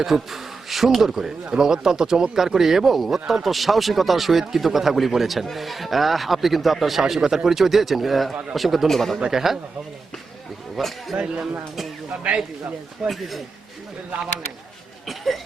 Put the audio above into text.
খুব সুন্দর করে এবং অত্যন্ত চমৎকার করে এবং অত্যন্ত সাহসিকতার সহিত কিন্তু কথাগুলি বলেছেন। আপনি কিন্তু আপনার সাহসিকতার পরিচয় দিয়েছেন। অসংখ্য ধন্যবাদ আপনাকে। হ্যাঁ।